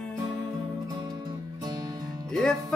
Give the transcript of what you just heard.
If